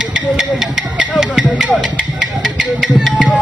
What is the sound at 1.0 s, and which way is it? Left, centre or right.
Music, centre.